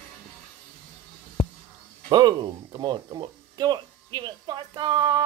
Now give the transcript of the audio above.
Boom! Come on, come on, come on. Give it 5 star!